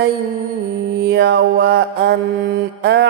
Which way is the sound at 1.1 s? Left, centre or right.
Right.